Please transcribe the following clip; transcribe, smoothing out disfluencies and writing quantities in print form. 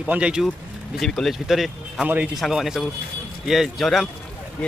ପହଞ୍ଚି ଯାଇଛୁ BJP college ଭିତରେ। ଆମର ଏଇଠି ସାଙ୍ଗମାନେ ସବୁ, ଇଏ ଜୟରାମ, ଇଏ।